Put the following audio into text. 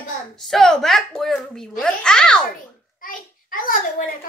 So, back where we were. Ow! I love it when I